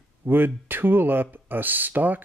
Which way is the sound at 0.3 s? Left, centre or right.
Right.